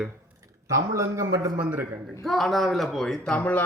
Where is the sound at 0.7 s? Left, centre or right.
Right.